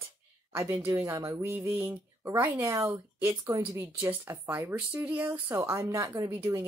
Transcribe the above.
I've been doing on my weaving. But right now, it's going to be just a fiber studio, so I'm not going to be doing